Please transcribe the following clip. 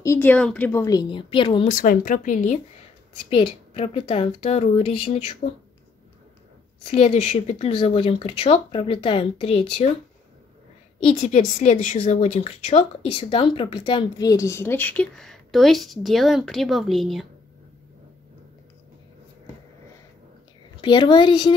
И делаем прибавление. Первую мы с вами проплели. Теперь проплетаем вторую резиночку. Следующую петлю заводим крючок, проплетаем третью. И теперь следующую заводим крючок, и сюда мы проплетаем 2 резиночки, то есть делаем прибавление. Первая резиночка.